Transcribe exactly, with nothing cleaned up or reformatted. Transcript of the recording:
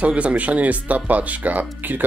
Całego zamieszania jest ta paczka. Kilka